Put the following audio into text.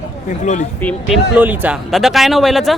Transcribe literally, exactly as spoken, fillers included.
पिंपळोली. पिं पिंपलोलीचा. दादा, काय नाव बैलाचं?